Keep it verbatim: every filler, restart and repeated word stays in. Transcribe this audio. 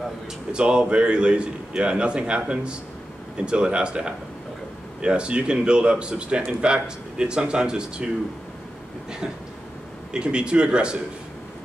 Evaluation. It's all very lazy. Yeah, nothing happens until it has to happen. Okay. Yeah, so you can build up substan- in fact, it sometimes is too, it can be too aggressive.